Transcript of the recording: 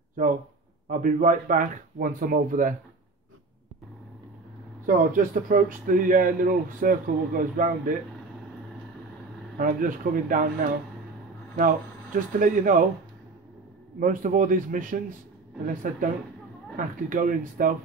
So I'll be right back once I'm over there. So I've just approached the little circle that goes round it, and I'm just coming down now. Now, just to let you know, most of all these missions, unless I don't actually go in stealth.